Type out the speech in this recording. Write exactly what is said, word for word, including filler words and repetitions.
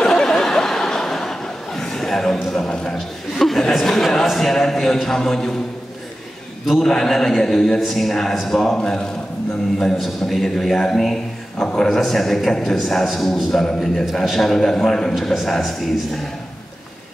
Elrontod a hatást. Tehát ez minden azt jelenti, hogy ha mondjuk durván nem egyedül jött színházba, mert nem nagyon szoktam egyedül járni, akkor az azt jelenti, hogy kétszázhúsz darab jegyet vásárol, de maradjunk csak a száztíznél.